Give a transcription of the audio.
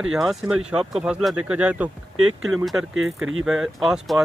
यहाँ से मेरी शॉप का फासला देखा जाए तो 1 किलोमीटर के करीब है आसपास।